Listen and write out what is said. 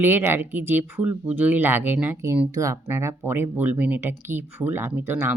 আর কি, যে ফুল পুজোয় লাগে না, কিন্তু আপনারা পরে বলবেন এটা কি ফুল, আমি তো নাম।